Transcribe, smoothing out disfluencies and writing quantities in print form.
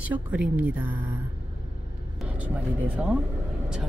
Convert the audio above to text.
시역거리입니다. 주말이 돼서.